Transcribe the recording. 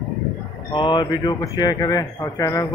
और वीडियो को शेयर करें और चैनल को।